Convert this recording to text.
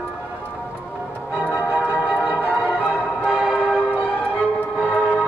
(no speech)